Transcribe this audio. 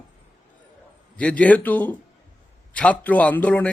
যে যেহেতু ছাত্র আন্দোলনে।